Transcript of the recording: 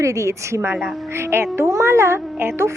দিয়েছি মালা, এত মালা, এত।